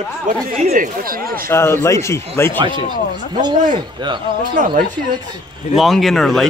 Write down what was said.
What are you eating? Lychee. Lychee. No way. Yeah. That's not lychee. That's longan or lychee.